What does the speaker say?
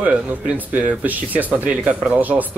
Ну, в принципе, почти все смотрели, как продолжался.